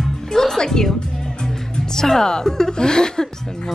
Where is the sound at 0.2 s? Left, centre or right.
Centre.